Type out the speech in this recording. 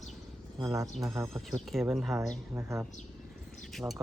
มารัดนะครับกับชุดเคเบิล tie นะครับ แล้วก็